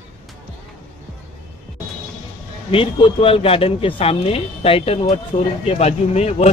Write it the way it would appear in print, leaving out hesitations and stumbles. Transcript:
वीर कोतवाल garden के सामने Titan watch showroom के बाजू में वह।